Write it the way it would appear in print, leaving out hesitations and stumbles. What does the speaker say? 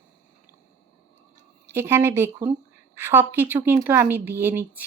এখানে দেখুন সব কিছু কিন্তু আমি দিয়ে নিচ্ছি।